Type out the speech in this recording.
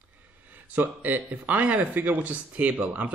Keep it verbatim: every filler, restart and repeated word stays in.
So uh, if I have a figure which is stable, I'm